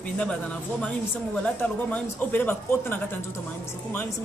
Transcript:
Mpenza baza na voix Marie Misamu, balata lokwa Marie Misamu, oyo mpenza bakota na kati ya nzoto Marie Misamu, po Marie Misamu.